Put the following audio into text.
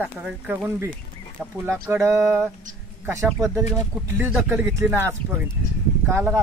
तक्रार करून बी त्या पुलाकडं कशा पद्धतीने कुठलीच दखल घेतली नाही आजपर्यंत. काल.